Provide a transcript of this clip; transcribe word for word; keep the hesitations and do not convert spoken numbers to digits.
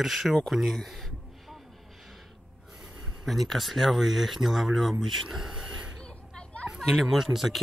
Ерши окуни, они костлявые, я их не ловлю обычно. Или можно закинуть.